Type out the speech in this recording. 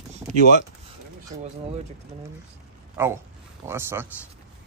You what? I wish I wasn't allergic to bananas. Oh, well that sucks.